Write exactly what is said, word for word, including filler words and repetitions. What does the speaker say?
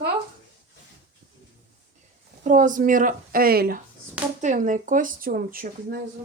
Розмір L. Спортивний костюмчик знизу.